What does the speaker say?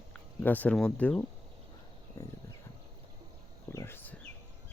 গাছের মধ্যেও এই যে দেখেন ফুল আসছে।